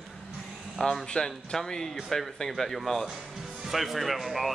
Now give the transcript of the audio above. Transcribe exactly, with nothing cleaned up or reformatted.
Um, Shane, tell me your favourite thing about your mullet. Favourite thing about my mullet.